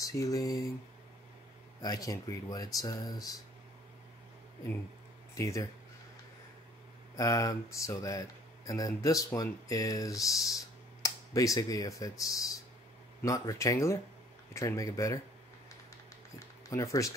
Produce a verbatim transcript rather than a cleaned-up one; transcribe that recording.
Ceiling. I can't read what it says. And neither. Um, so that, and then this one is basically if it's not rectangular, you try and make it better. When I first